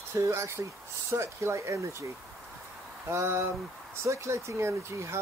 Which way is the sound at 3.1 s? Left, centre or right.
Right.